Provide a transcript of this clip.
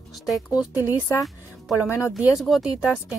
Usted utiliza por lo menos 10 gotitas.